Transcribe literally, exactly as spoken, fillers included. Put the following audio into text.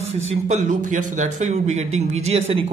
Simple loop here, so that's why you would be getting V G S N equal.